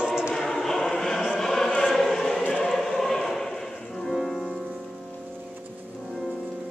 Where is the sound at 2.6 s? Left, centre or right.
Centre.